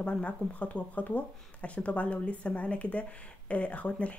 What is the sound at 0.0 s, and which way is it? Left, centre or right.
Speech, left.